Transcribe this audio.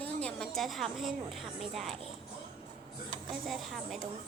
เนี่ยมันจะทำให้หนูทำไม่ได้ ก็จะทำไปตรง